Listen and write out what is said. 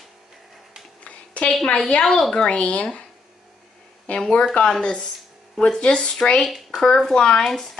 Take my yellow green and work on this with just straight curved lines.